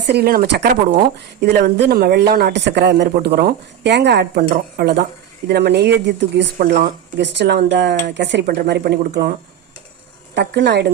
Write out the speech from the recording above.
கேசரியில் நம்ம சக்கரை போடுவோம். இதில் வந்து நம்ம வெல்லம், நாட்டு சக்கரை அது மாதிரி போட்டுக்கிறோம். தேங்காய் ஆட் பண்ணுறோம், அவ்வளோதான். இது நம்ம நெய்வேத்தியத்துக்கு யூஸ் பண்ணலாம். கெஸ்ட்டெல்லாம் வந்தால் கேசரி பண்ணுற மாதிரி பண்ணி கொடுக்கலாம். டக்குன்னு ஆகிடுங்க.